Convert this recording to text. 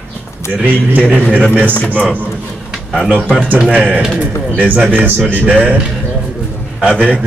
De réitérer mes remerciements à nos partenaires, les Abeilles Solidaires, avec